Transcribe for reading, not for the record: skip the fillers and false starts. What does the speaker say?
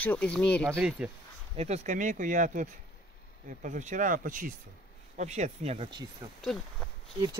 Решил измерить. Смотрите, эту скамейку я тут позавчера почистил. Вообще от снега чистил. Тут. И